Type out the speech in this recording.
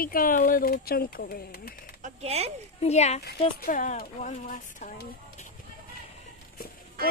Got a little chunk over there. Again? Yeah, just one last time.